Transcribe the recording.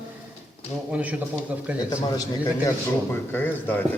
Но он еще дополнительно в коллекции. Это марочный Или коньяк группы КС, да, это.